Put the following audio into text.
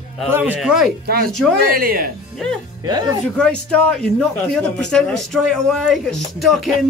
Well, that was great. That was Enjoy it. Brilliant. Yeah. That was a great start. You knocked the other presenter straight away, got stuck in.